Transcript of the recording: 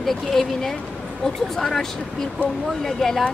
Evine 30 araçlık bir konvoyla gelen.